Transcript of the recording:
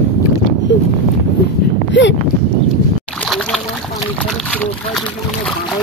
পানি।